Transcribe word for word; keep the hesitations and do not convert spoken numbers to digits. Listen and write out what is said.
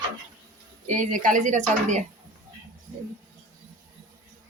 এই যে কালিজিরা চাল দিয়ে।